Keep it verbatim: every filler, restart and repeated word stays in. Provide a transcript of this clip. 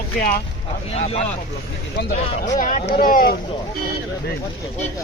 પંદર.